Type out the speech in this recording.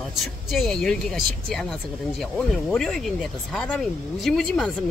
축제의 열기가 식지 않아서 그런지 오늘 월요일인데도 사람이 무지무지 많습니다.